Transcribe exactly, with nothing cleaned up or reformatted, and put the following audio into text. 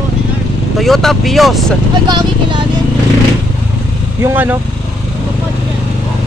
Toyota Vios. Ay, gagi, kilala yan. Yung ano?